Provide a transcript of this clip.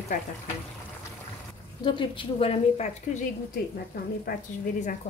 Pâtes après. Donc les petits loups, voilà mes pâtes que j'ai égouttées. Maintenant mes pâtes, je vais les incorporer.